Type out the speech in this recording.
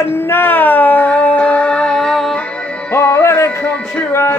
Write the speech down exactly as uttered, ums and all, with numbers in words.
Now. Oh, let it come true right.